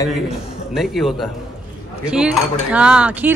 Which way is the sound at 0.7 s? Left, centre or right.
Centre.